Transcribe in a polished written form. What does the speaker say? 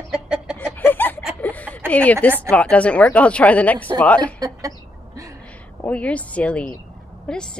Maybe if this spot doesn't work, I'll try the next spot. Oh, you're silly. What a